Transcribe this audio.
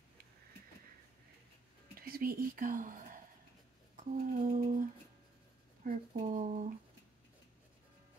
TWSBI Eco Glow Purple.